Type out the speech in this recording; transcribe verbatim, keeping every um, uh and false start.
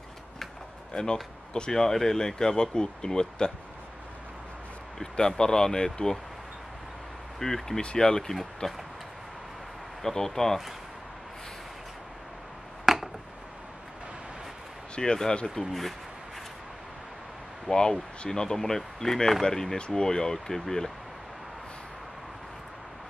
En oo tosiaan edelleenkään vakuuttunut, että yhtään paranee tuo pyyhkimisjälki, mutta katsotaan. Sieltähän se tuli. Vau, siinä on tommonen limevärinen suoja oikein vielä.